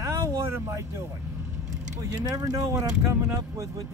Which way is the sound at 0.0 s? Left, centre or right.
Right.